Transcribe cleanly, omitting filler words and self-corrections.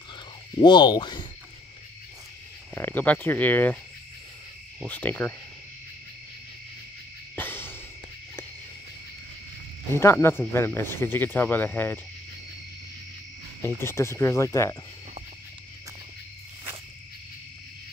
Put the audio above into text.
Whoa! Alright, go back to your area. Little stinker. He's not nothing venomous, because you can tell by the head. And he just disappears like that.